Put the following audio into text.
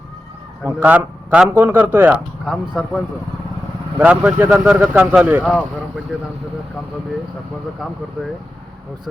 मग काम काम कोण करतो या? काम सरपंच. ग्रामपंचायत अंतर्गत काम चालू आहे? हा, ग्रामपंचायत अंतर्गत काम चालू आहे. सरपंच काम करतोय.